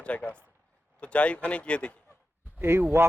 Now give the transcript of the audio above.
জায়গা আছে। তো যাই ওখানে গিয়ে দেখি। এই।